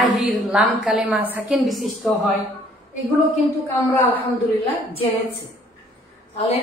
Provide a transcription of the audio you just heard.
জাহির লাম কালেমা সাকিন বিশিষ্ট হয়, এগুলো কিন্তু আমরা আলহামদুলিল্লাহ জেনেছি। তাহলে।